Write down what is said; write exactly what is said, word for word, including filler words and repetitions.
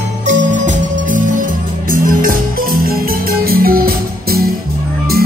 (no speech)